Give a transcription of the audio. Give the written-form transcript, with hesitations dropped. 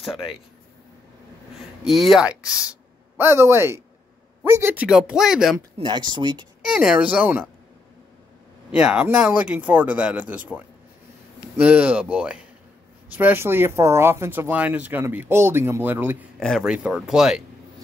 Today. Yikes. By the way, we get to go play them next week in Arizona. Yeah, I'm not looking forward to that at this point. Oh, boy. Especially if our offensive line is going to be holding them literally every third play.